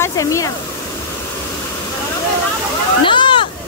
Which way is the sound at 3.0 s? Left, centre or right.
Centre.